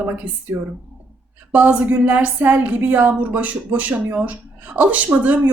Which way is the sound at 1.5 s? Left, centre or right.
Right.